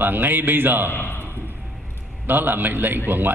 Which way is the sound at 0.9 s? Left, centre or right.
Left.